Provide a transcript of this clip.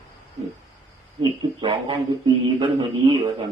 ฮีต 12 คอง 14 เบิ่งให้ดีว่าซั่น